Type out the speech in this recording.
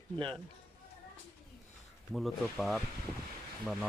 না। মূলত পার বা।